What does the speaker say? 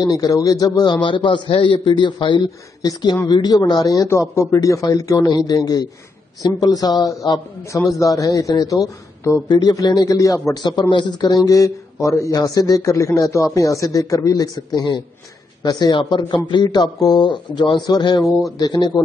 नहीं करोगे। जब हमारे पास है ये पीडीएफ फाइल, इसकी हम वीडियो बना रहे हैं, तो आपको पीडीएफ फाइल क्यों नहीं देंगे? सिंपल सा, आप समझदार हैं इतने तो पीडीएफ लेने के लिए आप व्हाट्सएप पर मैसेज करेंगे और यहाँ से देखकर लिखना है तो आप यहाँ से देखकर भी लिख सकते हैं। वैसे यहाँ पर कंप्लीट आपको जो आंसर है वो देखने को।